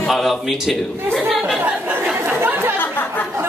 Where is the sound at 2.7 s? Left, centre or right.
Left.